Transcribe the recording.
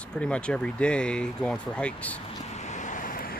Pretty much every day going for hikes.